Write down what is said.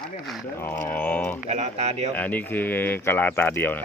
อ๋อ กะลาตาเดียว อันนี้คือกะลาตาเดียวนะ